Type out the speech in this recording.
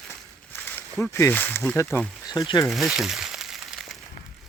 굴피 한 대통 설치를 했습니다.